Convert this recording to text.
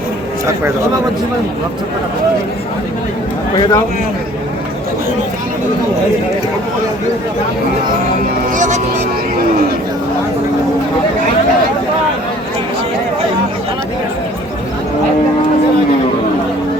কয়ে দাও।